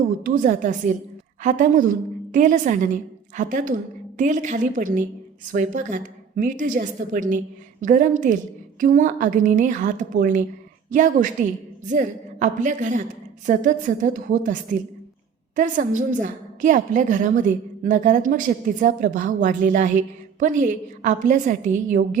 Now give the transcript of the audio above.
उतू जात असेल, हातामधून तेल सांडणे, हातातून तेल खाली पडणे, स्वयंपाकात मीठ जास्त पडणे, गरम तेल किंवा अग्नीने हात पोळणे, या गोष्टी जर आपल्या घरात सतत सतत होत असतील तर समजून जा की आपल्या घरामध्ये नकारात्मक शक्तीचा प्रभाव वाढलेला आहे. पण हे आपल्यासाठी योग्य.